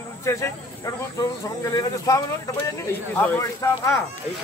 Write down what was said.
చేసి సుమంగళి స్థానంలో ఇటు పోయండి.